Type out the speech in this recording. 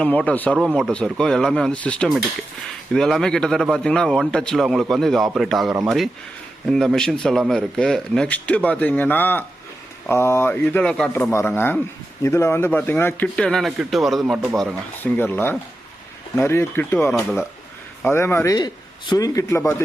Motor, servo Motors இருக்கும். எல்லாமே வந்து சிஸ்டமேட்டிக். இது எல்லாமே கிட்டத்தட்ட பார்த்தீங்கன்னா ஒன் டச்சில் உங்களுக்கு வந்து இது ஆப்ரேட் ஆகிற மாதிரி இந்த மிஷின்ஸ் எல்லாமே இருக்குது. நெக்ஸ்ட்டு பார்த்தீங்கன்னா இதில் காட்டுற பாருங்க. இதில் வந்து பார்த்தீங்கன்னா கிட்டு என்னென்ன கிட்டு வருது மட்டும் பாருங்கள். சிங்கரில் நிறைய கிட்டு வரும் அதில். அதே மாதிரி ஸ்விங் கிட்டில்.